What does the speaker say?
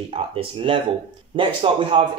At this level. Next up we have